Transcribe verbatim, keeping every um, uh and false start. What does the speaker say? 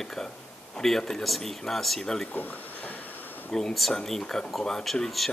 Prijatelja svih nas i velikog glumca Ninka Kovačevića.